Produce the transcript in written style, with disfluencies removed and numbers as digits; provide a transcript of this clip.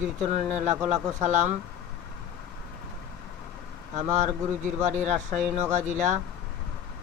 চরণে লাখো লাখো সালাম। আমার গুরুজির বাড়ি রাজশাহী নওগাঁ জেলা।